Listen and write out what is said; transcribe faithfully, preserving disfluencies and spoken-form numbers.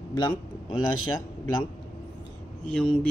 Blank, wala siya, blank. Yung